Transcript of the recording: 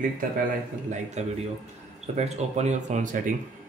Click the bell icon, like the video. So friends, open your phone setting.